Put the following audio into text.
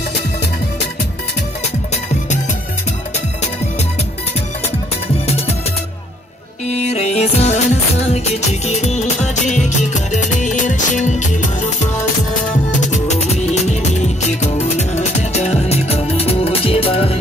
Rai za na sake cikin aje ki kada na yi rashin ki manufata. Komai na miki ƙauna ta jani kan ki ba.